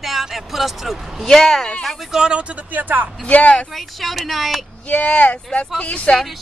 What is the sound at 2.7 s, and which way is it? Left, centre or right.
Speech, right.